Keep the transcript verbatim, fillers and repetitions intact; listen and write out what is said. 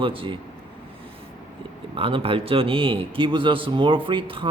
거지. 많은 발전이 gives us more free time.